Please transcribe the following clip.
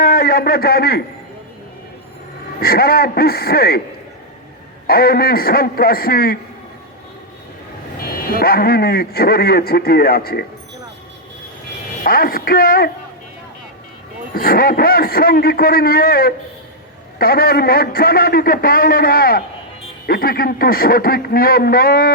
আমরা জানি সারা বিশ্বে আওয়ামী সন্ত্রাসী বাহিনী ছড়িয়ে ছিটিয়ে আছে। আজকে সফর সঙ্গী করে নিয়ে তাদের মর্যাদা দিতে পারল না, এটি কিন্তু সঠিক নিয়ম নয়।